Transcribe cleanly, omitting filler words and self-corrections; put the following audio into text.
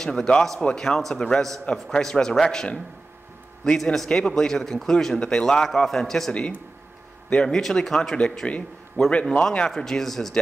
Of the gospel accounts of Christ's resurrection leads inescapably to the conclusion that they lack authenticity, they are mutually contradictory, were written long after Jesus' death.